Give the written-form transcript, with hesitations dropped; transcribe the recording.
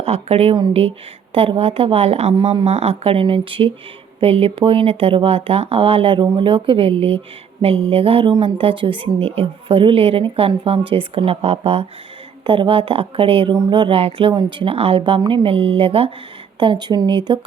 అక్కడే ఉండి తర్వాత వాళ్ళ అమ్మమ్మ అక్కడి నుంచి వెళ్ళిపోయిన తరువాత వాళ్ళ రూములోకి వెళ్ళి మెల్లగా రూమ్ అంతా చూసింది. ఎవ్వరూ లేరని కన్ఫర్మ్ చేసుకున్న పాప తర్వాత అక్కడే రూమ్లో ర్యాక్లో ఉంచిన ఆల్బమ్ని మెల్లగా తన చున్నీతో.